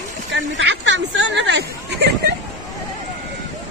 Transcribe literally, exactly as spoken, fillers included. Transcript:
كان متعتق من السنة اللي فاتت.